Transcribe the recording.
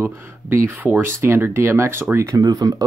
be for standard DMX, or you can move them